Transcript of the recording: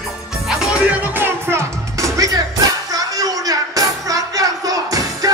I go where we come from. We get black from Union, black from Glasgow.